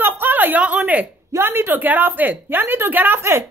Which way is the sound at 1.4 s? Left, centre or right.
Right.